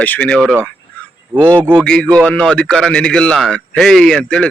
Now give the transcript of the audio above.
ಅಶ್ವಿನಿ ಅವರು, ಹೋಗು ಗೀಗು ಅನ್ನೋ ಅಧಿಕಾರ ನಿನಗಿಲ್ಲ ಹೇಯ್ ಅಂತೇಳಿ.